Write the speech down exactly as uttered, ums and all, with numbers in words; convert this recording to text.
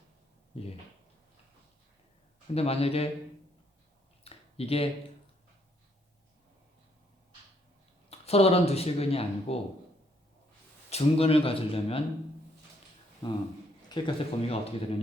예. 근데 만약에 이게 서로 다른 두 실근이 아니고 중근을 가지려면 어, K값의 범위가 어떻게 되느냐?